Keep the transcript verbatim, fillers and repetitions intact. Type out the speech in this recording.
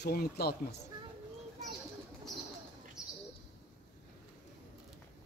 Çoğunlukla atmaz.